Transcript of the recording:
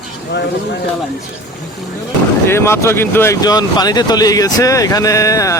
এই মাত্র কিন্তু একজন পানিতে তলিয়ে গেছে এখানে।